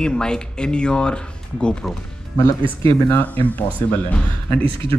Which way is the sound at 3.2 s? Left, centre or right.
Left.